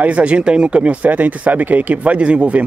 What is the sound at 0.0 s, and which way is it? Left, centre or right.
Speech, right.